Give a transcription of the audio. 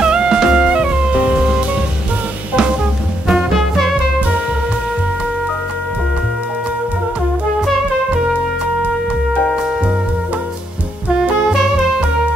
(no speech)